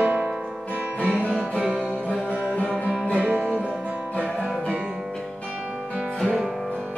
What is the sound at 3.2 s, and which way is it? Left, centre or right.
Music, right.